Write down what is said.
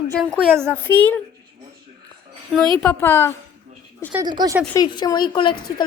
Dziękuję za film. No i papa. Jeszcze tylko się przyjdźcie mojej kolekcji.